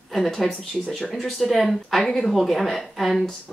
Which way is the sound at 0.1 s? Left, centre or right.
Centre.